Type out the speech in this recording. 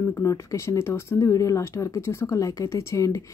మీకు నోటిఫికేషన్ అయితే వస్తుంది. వీడియో లాస్ట్ వరకు చూసి ఒక లైక్ అయితే చేయండి.